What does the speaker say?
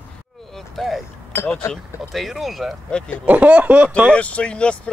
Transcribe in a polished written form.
O tej. O czym? O tej rurze. Jakiej róży? To jeszcze inna sprawa.